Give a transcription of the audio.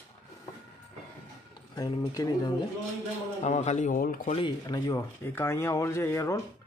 એનું મિકેનિઝમ છે. આમાં ખાલી હોલ ખોલી અને જો એક અહીંયા હોલ છે, એર હોલ.